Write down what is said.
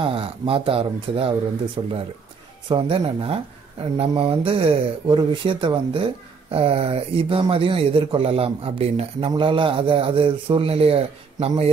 மாற்ற ஆரம்பிச்சதா அவர் வந்து சொல்கிறாரு. ஸோ வந்து என்னென்னா, நம்ம வந்து ஒரு விஷயத்தை வந்து இந்த மாதிரியும் எதிர்கொள்ளலாம் அப்படின்னு நம்மளால் அது சூழ்நிலையை நம்ம.